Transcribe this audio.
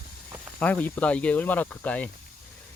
아이고, 이쁘다. 이게 얼마나 클까이?